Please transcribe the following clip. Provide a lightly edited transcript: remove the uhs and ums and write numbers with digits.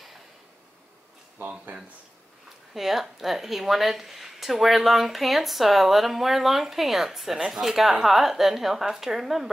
Long pants. Yeah, he wanted to wear long pants, so I let him wear long pants. And if he got hot, then he'll have to remember.